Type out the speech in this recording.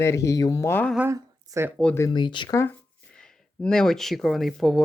Енергію мага, це одиничка, неочікуваний поворот.